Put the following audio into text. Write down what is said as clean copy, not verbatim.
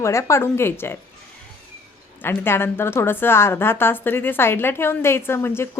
वड्या पाडून घ्यायच्या आहेत. आणि त्यानंतर थोडंसं अर्धा तास तरी ते साईडला ठेवून द्यायचं, म्हणजे.